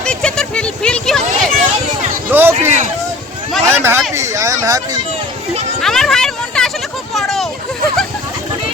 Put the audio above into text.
দিচ্ছে, তোর ফিল কি হচ্ছে? No feel, I am happy, I am happy. আমার ভাইয়ের মনটা আসলে খুব বড়।